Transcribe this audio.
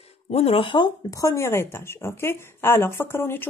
ونروحو ال premier étage. OK، alors فكروني.